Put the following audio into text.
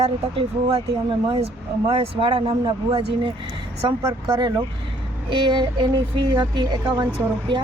વધારે તકલીફ હોવાથી અમે મહેશવાળા નામના ભુવાજીને સંપર્ક કરેલો. એની ફી હતી 5100 રૂપિયા.